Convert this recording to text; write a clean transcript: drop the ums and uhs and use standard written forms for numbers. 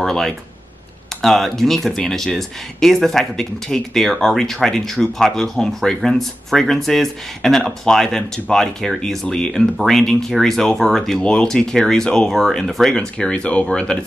Like unique advantages is the fact that they can take their already tried and true popular home fragrances and then apply them to body care easily. And the branding carries over, the loyalty carries over, and the fragrance carries over, and that it's